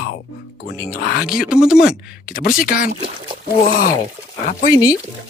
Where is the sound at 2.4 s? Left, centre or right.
Left.